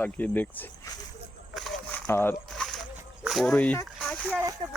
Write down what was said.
তাকিয়ে দেখছে। আর ওর এই।